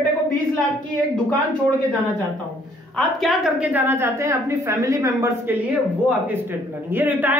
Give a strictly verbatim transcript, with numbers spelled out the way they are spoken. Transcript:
बेटे को बीस लाख की एक दुकान छोड़ के जाना चाहता हूं। आप क्या करके जाना चाहते हैं अपनी फैमिली मेंबर्स के लिए, वो आपकी एस्टेट प्लानिंग। ये रिटायर।